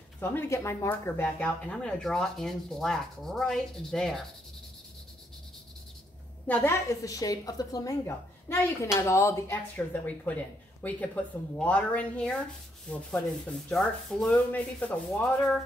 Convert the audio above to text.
So I'm going to get my marker back out and I'm going to draw in black right there. Now that is the shape of the flamingo. Now you can add all the extras that we put in. We could put some water in here. We'll put in some dark blue maybe for the water.